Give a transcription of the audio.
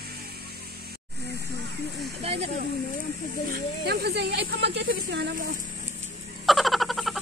ꯀꯗꯥꯏꯗꯅꯣ? ꯀꯔꯤꯅꯣ? ꯌꯥꯝ ꯐꯖꯩꯌꯦ꯫ ꯌꯥꯝ ꯐꯖꯩꯌꯦ꯫ ꯑꯩ ꯐꯝꯃꯛꯀꯦ, ꯊꯣꯏꯕꯤꯁꯅꯥ ꯅꯝꯃꯣ꯫